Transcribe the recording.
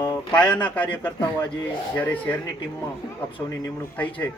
પાયાના કાર્યકર્તાઓ આજે જ્યારે શહેરની ટીમમાં આપ સૌની નિમણૂક થઈ છે.